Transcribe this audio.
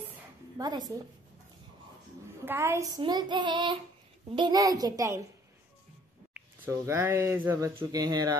बहुत ऐसे गाइस, मिलते हैं डिनर के time. So guys, अब बज चुके हैं।